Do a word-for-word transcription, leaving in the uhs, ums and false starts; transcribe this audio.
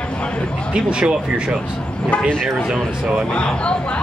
People show up for your shows, you know, in Arizona. So I mean,